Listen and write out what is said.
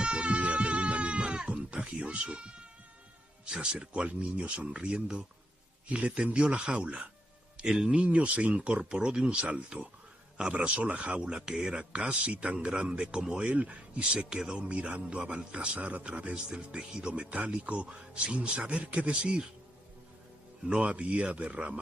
Agonía de un animal contagioso. Se acercó al niño sonriendo y le tendió la jaula. El niño se incorporó de un salto, abrazó la jaula que era casi tan grande como él y se quedó mirando a Baltasar a través del tejido metálico sin saber qué decir. No había derramado.